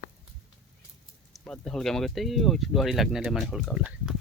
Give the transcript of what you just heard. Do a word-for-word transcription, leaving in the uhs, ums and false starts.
બધા હોલકા મગર તે દોડી લાગને એટલે મને હોલકાવ લાગે.